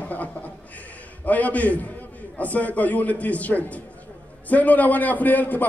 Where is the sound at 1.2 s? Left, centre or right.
Left.